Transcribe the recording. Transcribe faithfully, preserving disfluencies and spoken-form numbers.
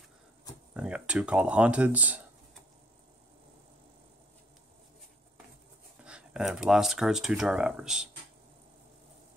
Then you got two Call the Haunteds. And then for last cards, two Jar of Avarice.